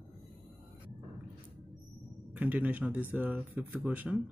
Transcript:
Continuation of this fifth question.